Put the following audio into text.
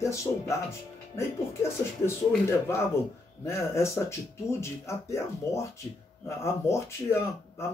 Soldados, né? E por que essas pessoas levavam, né, essa atitude até a morte, a